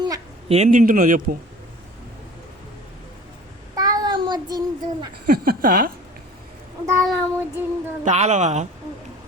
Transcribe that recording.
ఏం తింటున్నావు చెప్పు? తాళము తింటున్నా. తాళము తింటున్నా. తాళమా?